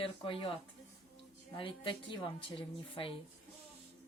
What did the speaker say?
Койот. Навіть такі вам чарівні феї.